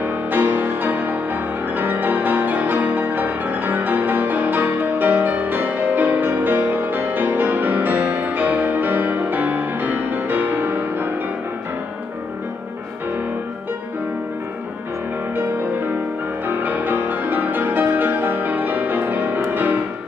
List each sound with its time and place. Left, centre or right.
0.0 s music: right
16.4 s music: right